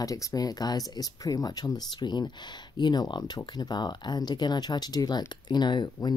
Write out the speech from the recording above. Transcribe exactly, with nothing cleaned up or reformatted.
To explain it, guys. It's pretty much on the screen. You know what I'm talking about. And again, I try to do like, you know, when